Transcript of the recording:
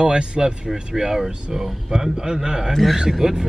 Oh, I slept for 3 hours, so, but other than that, I'm actually good for